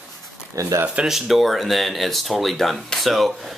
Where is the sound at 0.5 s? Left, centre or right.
Right.